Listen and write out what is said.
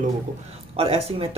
लोगों को। और ऐसे ही मैं।